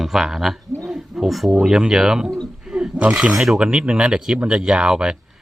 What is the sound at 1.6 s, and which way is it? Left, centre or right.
Speech, centre.